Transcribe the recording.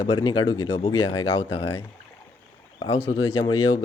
बरणी काढू गेलो, बघूया काय गावता काय. पाऊस होतो त्याच्यामुळे येऊ.